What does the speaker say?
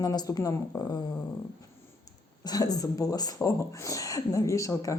На наступному забула слово, на вішалках.